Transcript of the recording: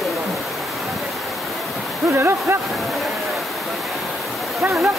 Sudah, look, look. Jangan, look.